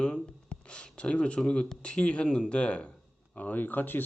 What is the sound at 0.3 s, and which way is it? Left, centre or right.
Speech, centre.